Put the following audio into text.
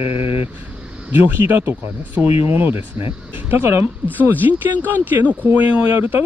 旅費だとかね、そういうものですね。だから、その人権関係の講演をやるため